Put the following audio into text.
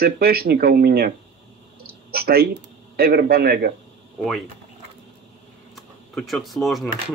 ЦПшника у меня стоит Эвер Банега. Ой. Тут что-то сложно.